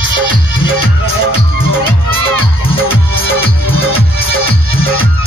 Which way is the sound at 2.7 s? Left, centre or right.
Centre.